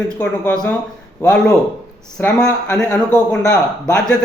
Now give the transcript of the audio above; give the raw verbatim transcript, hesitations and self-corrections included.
ఉపయోగించుకోవడం కోసం వాళ్ళు శ్రమ అని అనుకోకుండా బాధ్యత.